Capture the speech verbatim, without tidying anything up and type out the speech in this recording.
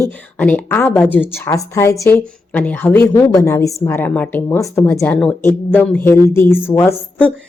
અને આ બાજુ છાશ થાય છે. અને હવે હું બનાવીશ મારા માટે મસ્ત મજાનો, એકદમ હેલ્ધી, સ્વસ્થ.